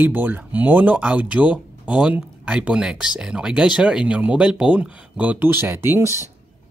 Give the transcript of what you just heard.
Mono audio on iPhone X. And okay guys, here in your mobile phone, go to settings.